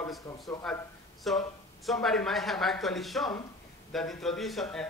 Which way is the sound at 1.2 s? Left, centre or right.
Centre.